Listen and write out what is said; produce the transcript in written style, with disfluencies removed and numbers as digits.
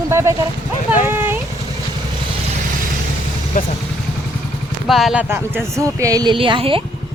Bye bye करा, bye bye. बसा. बाळाला आता आमच्या झोप यायलेली आहे.